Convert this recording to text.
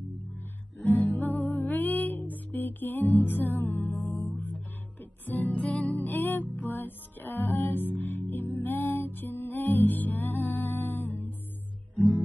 Memories begin to move, pretending it was just imaginations.